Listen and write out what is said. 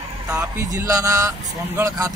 તાપી જિલ્લાના સોનગઢ ખાતે.